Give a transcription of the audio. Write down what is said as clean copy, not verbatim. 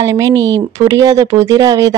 நீ புரியாத புதிராவே.